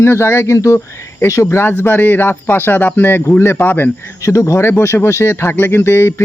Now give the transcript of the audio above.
জায়গায় কিন্তু এসব রাজবাড়ি, রাজপ্রাসাদ আপনি ঘুরলে পাবেন। শুধু ঘরে বসে বসে থাকলে কিন্তু এই